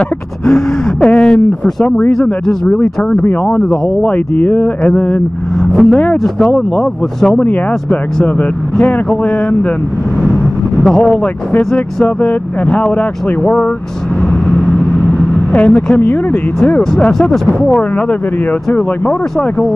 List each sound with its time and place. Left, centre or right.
0.5 s speech: centre
3.3 s speech: left
5.6 s vehicle: centre
6.2 s speech: centre
7.3 s speech: left
10.8 s speech: centre
14.7 s vehicle: centre
16.5 s speech: centre